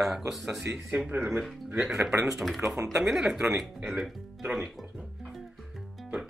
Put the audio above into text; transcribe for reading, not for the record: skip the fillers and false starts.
Cosas así. Siempre le reparé nuestro micrófono. También electrónicos, ¿no? Pero